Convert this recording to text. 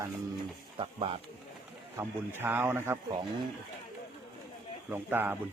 การตักบาตร ทำบุญเช้านะครับของ หลวงตาบุญ